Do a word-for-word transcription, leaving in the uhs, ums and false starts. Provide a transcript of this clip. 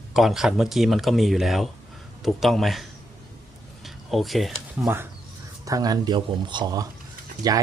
ก่อนขัดเมื่อกี้มันก็มีอยู่แล้ว ถูกต้องไหม โอเค มา ถ้างั้นเดี๋ยวผมขอ ย้าย